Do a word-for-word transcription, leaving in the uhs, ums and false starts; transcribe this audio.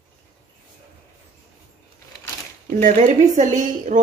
இந்த வெர்மிசெல்லி.